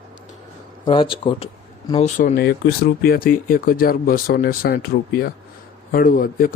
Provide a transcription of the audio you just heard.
રાજકોટ 921 રૂપિયાથી 1260 રૂપિયા. હળવદ.